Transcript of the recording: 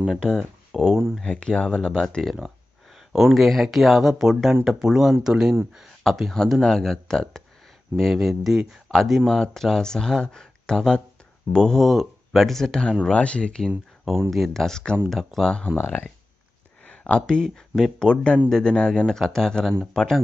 ඔවුන් හැකියාව ලබා තියෙනවා. ඔවුන්ගේ හැකියාව පොඩ්ඩන්ට පුළුවන් තුලින් අපි හඳුනාගත්තත් මේ වෙද්දි අධිමාත්‍රා සහ තවත් බොහෝ වැඩසටහන් රාශියකින් ඔවුන්ගේ දස්කම් දක්වා හමාරයි. අපි මේ පොඩ්ඩන් දෙදෙනා ගැන කතා කරන්න පටන්.